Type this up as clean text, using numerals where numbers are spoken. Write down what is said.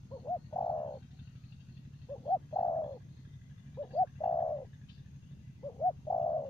(no speech)